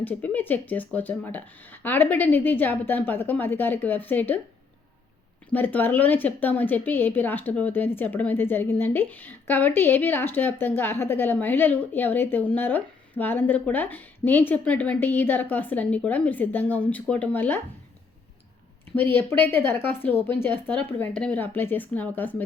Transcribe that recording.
చెప్పి మీరు చెక్ చేసుకోవచ్చు అనమాట. ఆడబిడ్డ నిధి జాబితా పథకం అధికారిక వెబ్సైట్ మరి త్వరలోనే చెప్తామని చెప్పి ఏపీ రాష్ట్ర ప్రభుత్వం అయితే చెప్పడం అయితే జరిగిందండి. కాబట్టి ఏపీ రాష్ట్ర వ్యాప్తంగా అర్హత గల మహిళలు ఎవరైతే ఉన్నారో వారందరూ కూడా నేను చెప్పినటువంటి ఈ దరఖాస్తులన్నీ కూడా మీరు సిద్ధంగా ఉంచుకోవటం వల్ల మీరు ఎప్పుడైతే దరఖాస్తులు ఓపెన్ చేస్తారో అప్పుడు వెంటనే మీరు అప్లై చేసుకునే అవకాశం.